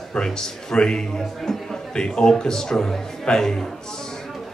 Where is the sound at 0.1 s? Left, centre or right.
Centre.